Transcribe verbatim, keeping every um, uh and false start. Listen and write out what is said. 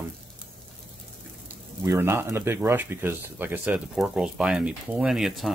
We were not in a big rush because, like I said, the pork roll's buying me plenty of time.